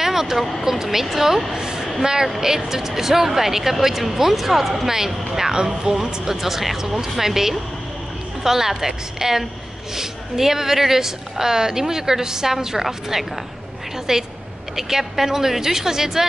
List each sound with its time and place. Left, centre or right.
0.0 s vehicle: centre
0.7 s a woman's voice: centre